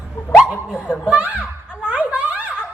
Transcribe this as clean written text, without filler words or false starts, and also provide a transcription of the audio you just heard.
เงียบๆจังบ้าง อะไรแม่